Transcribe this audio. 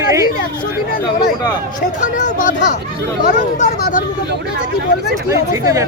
100 দিনের লড়াই, সেখানেও বাধা, বারংবার বাধার মুখে পড়তে হচ্ছে। কি বলবেন, কি অবস্থা?